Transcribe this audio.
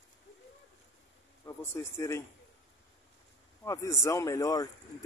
Para vocês terem uma visão melhor,